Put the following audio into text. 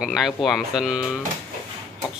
កម្ដៅពួកអាម៉ាស៊ីន។